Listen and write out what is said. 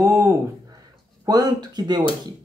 Quanto que deu aqui?